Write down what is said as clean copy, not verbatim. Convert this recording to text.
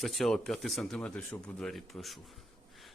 Вистачало 5 см, щоб у двері пройшов.